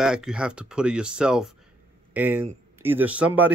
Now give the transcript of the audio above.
Back, you have to put it yourself, and either somebody